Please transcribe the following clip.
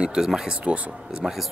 Es majestuoso, es majestuoso.